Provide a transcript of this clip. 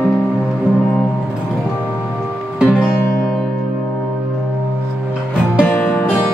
(no speech)